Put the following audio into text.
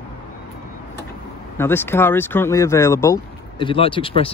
Now this car is currently available. If you'd like to express